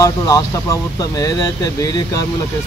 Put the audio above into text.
పాటు రాష్ట్ర ప్రభుత్వం ఏదైతే బీడీ కార్మికులకు